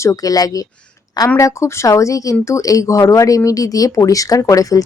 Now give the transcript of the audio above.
চোখে লাগে। আমরা খুব সহজেই কিন্তু এই ঘরোয়া রেমেডি দিয়ে পরিষ্কার করে ফেলতে।